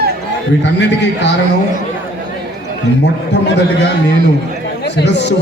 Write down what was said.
వీటన్నిటికీ కారణం మొట్టమొదటిగా నేను శిరస్సు.